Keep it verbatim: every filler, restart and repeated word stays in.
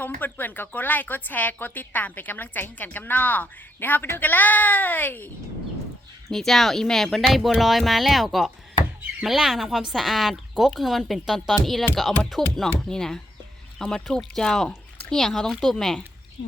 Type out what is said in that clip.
มเปื่อนๆก็กดไลค์กดแชร์กดติดตามเป็นกำลังใจให้กันกำนอเดี๋ยวเราไปดูกันเลย นี่เจ้าอีแม่เปิ้นได้บัวลอยมาแล้วก็ มาล้างทำความสะอาดกกให้มันเป็นตอนๆอีแล้วก็เอามาทุบเนาะนี่นะ เอามาทุบเจ้าที่อย่างเขาต้องทุบแม่